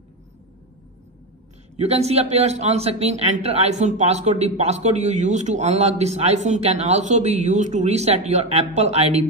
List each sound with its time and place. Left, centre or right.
1.8 s a man's voice: right